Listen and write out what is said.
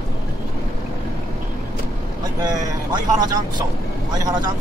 はい、前原ジャンクション。前原ジャンク